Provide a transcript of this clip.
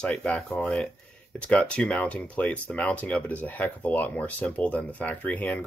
Sight back on it. It's got two mounting plates. The mounting of it is a heck of a lot more simple than the factory hand.